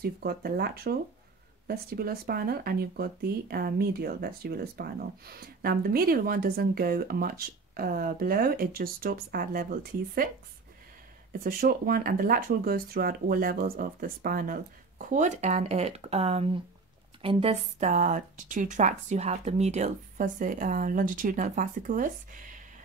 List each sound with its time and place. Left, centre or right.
0.0 s speech: right
11.3 s speech: right